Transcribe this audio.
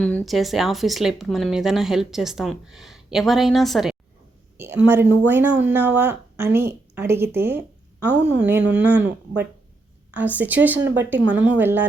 చేసే ఆఫీస్లో ఇప్పుడు మనం ఏదైనా హెల్ప్ చేస్తాం, ఎవరైనా సరే, మరి నువ్వైనా ఉన్నావా అని అడిగితే అవును నేనున్నాను, బట్ ఆ సిచ్యువేషన్ బట్టి మనము వెళ్ళాలి.